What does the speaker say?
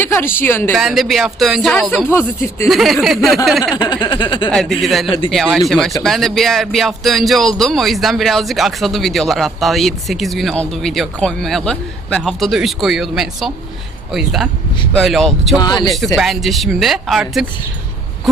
Karışıyorsun dedim. Ben de bir hafta önce Sensin oldum. pozitif dedim kadına. Hadi gidelim. Hadi gidelim yavaş yavaş. bakalım. Ben de bir hafta önce oldum. O yüzden birazcık aksadı videolar. Hatta 7-8 gün oldu video koymayalı. Ben haftada 3 koyuyordum en son. O yüzden böyle oldu. Çok Maalesef. konuştuk bence şimdi. Artık.